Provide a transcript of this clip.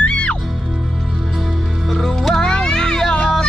Ruang rias.